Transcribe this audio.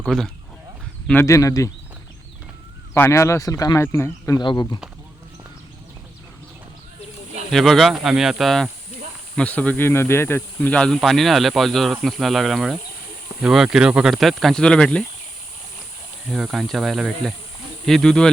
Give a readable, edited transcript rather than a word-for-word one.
दाखवतो. नदी नदी पाणी आलं असेल काय माहीत नाही, पण जाऊ बघू. हे बघा, आम्ही आता मस्तपैकी नदी आहे त्यात, म्हणजे अजून पाणी नाही आलं, पाऊस जोरात नसला लागल्यामुळे. हे बघा, किरव पकडतायत. कांची तुला भेटले? हे बघा, कांच्या बायला भेटले. हे दूधवाले.